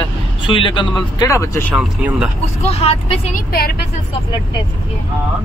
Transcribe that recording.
سوئی لگن توں بعد کیہڑا بچہ شانت نہیں ہوندا؟ उसको हाथ पे से नहीं, पैर पे से उसका ब्लड टेस्ट किया।